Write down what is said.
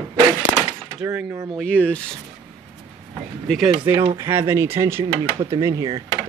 during normal use because they don't have any tension when you put them in here.